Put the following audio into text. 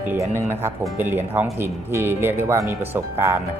เหรียญหนึ่งนะครับ ผมเป็นเหรียญท้องถิ่นที่เรียกได้ว่ามีประสบการณ์นะ